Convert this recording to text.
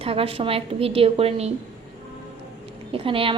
থাকার সময় একটু ভিডিও করে নিই। এখানে।